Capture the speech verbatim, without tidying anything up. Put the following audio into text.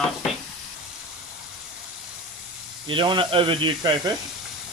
Nicely. You don't want to overdo crayfish.